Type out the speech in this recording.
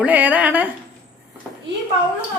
ഏതാണ്? ഈ ബൗള്.